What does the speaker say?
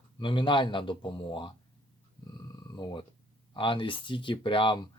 Номінальна допомога. Ну, от. А не стільки прям.